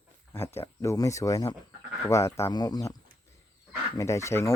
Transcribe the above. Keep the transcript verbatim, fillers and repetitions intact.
อาจจะดูไม่สวยนะครับ เพราะว่าตามงบนะครับ ไม่ได้ใช้งบ